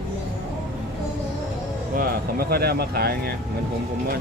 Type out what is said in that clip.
ว่าเขาไม่ค่อยได้เอามาขายไงเหมือนผมว่า